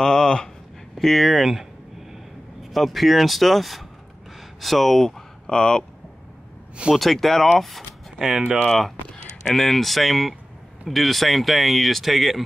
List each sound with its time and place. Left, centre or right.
0.0 s a sound: centre
0.9 s speech: centre
2.7 s speech: centre
5.5 s speech: centre
7.0 s speech: centre
8.2 s speech: centre
8.6 s speech: centre